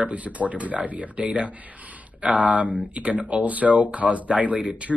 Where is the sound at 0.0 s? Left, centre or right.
Right.